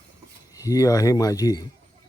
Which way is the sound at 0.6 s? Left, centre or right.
Centre.